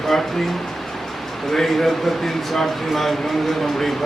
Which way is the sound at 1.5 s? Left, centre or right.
Centre.